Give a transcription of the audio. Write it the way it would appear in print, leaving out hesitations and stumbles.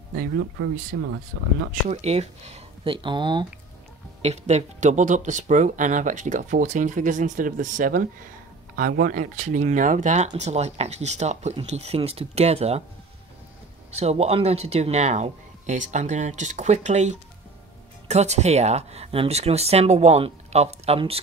They look very similar, so I'm not sure if they are, if they've doubled up the sprue and I've actually got 14 figures instead of the 7. I won't actually know that until I actually start putting things together. So what I'm going to do now is I'm going to just quickly cut here, and I'm just going to assemble one of, I'm just